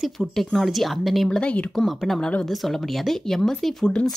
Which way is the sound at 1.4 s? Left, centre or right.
Left.